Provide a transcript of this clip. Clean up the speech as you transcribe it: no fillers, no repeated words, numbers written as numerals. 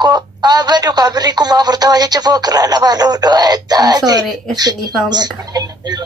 Abadu kaa birrii 40,000 jecha fooqirraa lafaan of dho'aa. Sorry, ishi dhiifama baqa.